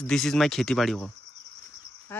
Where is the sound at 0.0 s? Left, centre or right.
Centre.